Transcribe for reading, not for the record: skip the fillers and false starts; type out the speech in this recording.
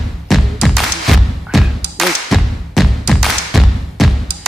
Wait.